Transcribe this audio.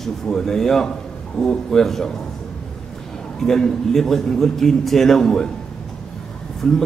يشوفوا هنايا ويرجعوا. إذا اللي بغيت نقول كاين تنوع في.